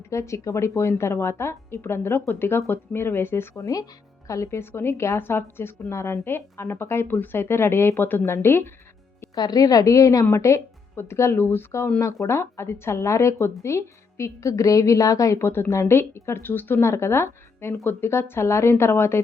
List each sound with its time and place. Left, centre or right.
0.1 s a woman's voice: left
3.5 s a woman's voice: left
4.3 s speech: left
4.6 s a woman's voice: left
7.1 s speech: left
9.5 s a woman's voice: left
10.3 s speech: left
10.9 s speech: left
15.4 s speech: left
16.4 s a woman's voice: left
16.8 s speech: left